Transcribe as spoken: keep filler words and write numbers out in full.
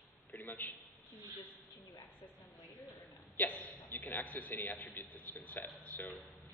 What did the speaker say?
Pretty much. Can you just, can you access them later or no? Yes, you can access any attribute that's been set. So.